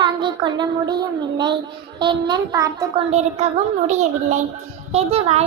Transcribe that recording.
தாங்கிக் கொள்ள முடியவில்லை. என்னால் பார்த்து கொண்டிருக்கவும் முடியவில்லை. எது.